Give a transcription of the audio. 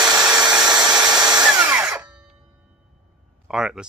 All right, let's